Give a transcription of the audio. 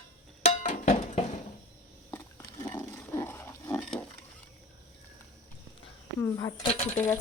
ভাতটা ফুটে গেছে।